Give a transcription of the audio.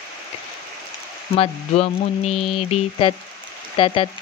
ಮಧ್ವಮುನೀಡಿ.